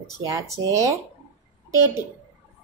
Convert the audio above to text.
પછી આ છે ટેટી.